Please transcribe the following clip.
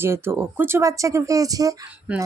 যেহেতু ও কুচু বাচ্চাকে পেয়েছে।